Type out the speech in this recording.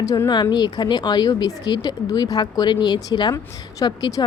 জন্য আমি এখানে অরিও বিস্কিট দুই ভাগ করে নিয়েছিলাম। সব কিছু।